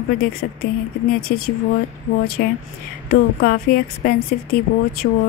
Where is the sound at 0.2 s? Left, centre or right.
Left.